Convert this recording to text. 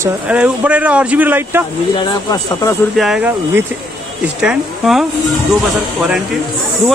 আচ্ছা, উপরে এটা RGB লাইটটা? RGB light आपका 1700 रुपया आएगा विथ स्टैंड। हाँ। 2 बছর वारंटी। 2।